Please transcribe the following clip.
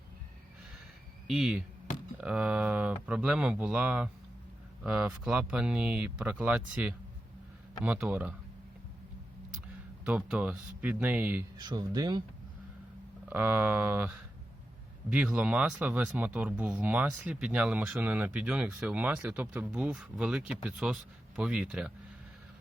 І проблема була в клапанній прокладці мотора. Тобто з-під неї йшов дим, бігло масло, весь мотор був в маслі, підняли машину на підйомник, все в маслі, тобто був великий підсос повітря.